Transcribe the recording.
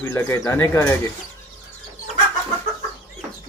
भी लगे दाने का रह गए।